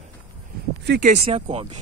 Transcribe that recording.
Fiquei sem a Kombi.